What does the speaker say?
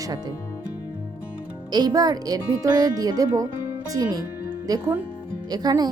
সাথে। এইবার এর ভিতরে দিয়ে দেব চিনি। দেখুন, এখানে।